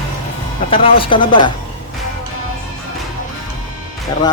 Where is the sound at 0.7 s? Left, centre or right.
Centre.